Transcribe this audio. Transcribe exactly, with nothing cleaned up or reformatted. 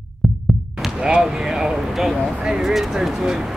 Y'all getting old. Go. I ain't ready to turn twenty.